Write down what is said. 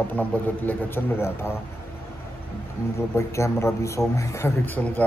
अपना बजट लेकर चल रहा था, मतलब भाई कैमरा भी 100 मेगापिक्सल का।